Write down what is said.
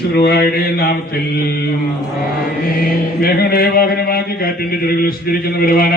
റൂഹായുടെ നാമത്തിൽ. മേഘങ്ങളെ വാഹനമാക്കി കാറ്റിന്റെ ചിറകിൽ സഞ്ചരിക്കുന്ന ബലവാനായ.